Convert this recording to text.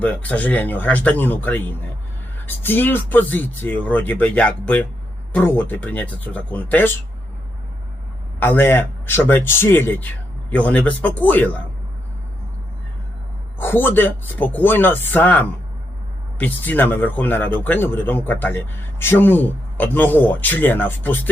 К сожалению, гражданин України, з цією ж позицією, вроде бы, якби проти прийняття цього закону теж, але щоб челядь його не безпокоїла, ходить спокійно сам під стінами Верховної Ради України в урядовому кварталі. Чому одного члена впустили?